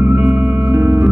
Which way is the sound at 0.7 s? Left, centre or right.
Right.